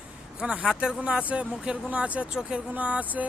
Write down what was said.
ওখানে হাতের গুনাহ আছে, মুখের গুনাহ আছে, চোখের গুনাহ আছে।